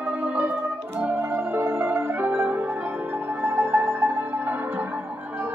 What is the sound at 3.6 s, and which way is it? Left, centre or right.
Music, right.